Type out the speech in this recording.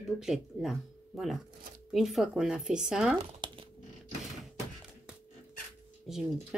Bouclette là, voilà. Une fois qu'on a fait ça, j'ai mis.